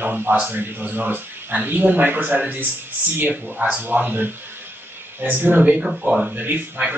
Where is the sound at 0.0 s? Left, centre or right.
Right.